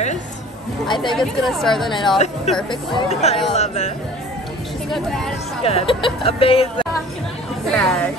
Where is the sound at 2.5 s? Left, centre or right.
Centre.